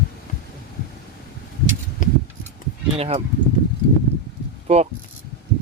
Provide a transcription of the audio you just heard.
นี่นะครับ พวก